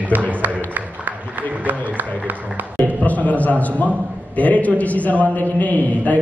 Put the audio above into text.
एकदमै एक्साइटेड छौँ हामी, एकदमै एक्साइटेड छौँ। प्रश्न गर्न चाहन्छु म। धेरैचोटि सिजन 1देखि नै दाइ।